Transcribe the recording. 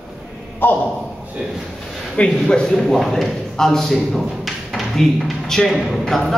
O no? Sì. Quindi questo è uguale al seno di 180